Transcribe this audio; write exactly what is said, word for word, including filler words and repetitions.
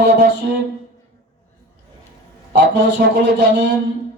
বাসী, আপনারা সকলে জানেন।